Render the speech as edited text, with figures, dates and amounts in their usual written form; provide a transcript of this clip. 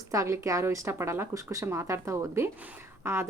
ಸುಸ್ತಾಗ್ಲಿಕ್ಕೆ ಯಾರೂ ಇಷ್ಟಪಡಲ್ಲ, ಖುಷಿ ಖುಷಿ ಮಾತಾಡ್ತಾ ಹೋದ್ವಿ. ಆದರೆ.